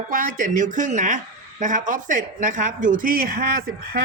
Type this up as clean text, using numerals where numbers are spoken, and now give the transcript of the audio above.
กว้าง 7 นิ้วครึ่งนะครับ offset นะครับอยู่ที่